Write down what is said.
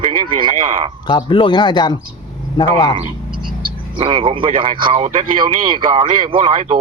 เป็นจังซี่นะ ครับ เป็นโรคหยังอาจารย์นะครับว่า ผมก็อยากให้เข้า แต่เที่ยวนี้ก็เลขบ่หลายโต